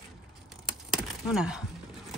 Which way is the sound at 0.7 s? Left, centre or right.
Centre.